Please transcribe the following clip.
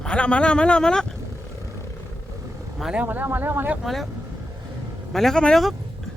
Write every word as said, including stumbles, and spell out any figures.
มาละมาละมาละมาละ มาแล้วมาแล้วมาแล้วมาแล้วมาแล้ว มาแล้วครับมาแล้วครับ